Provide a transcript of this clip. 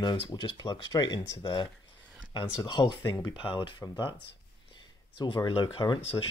Will just plug straight into there, and so the whole thing will be powered from that. It's all very low current, so there